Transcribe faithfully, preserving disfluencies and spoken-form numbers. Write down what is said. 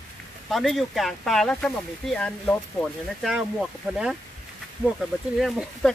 ตอนนี้อยู่กลางป่าแล้วสมมีที่อันลบฝนเห็นนะเจ้าหมวกกับพนะ หมวกกับบัจจีนี่หมวก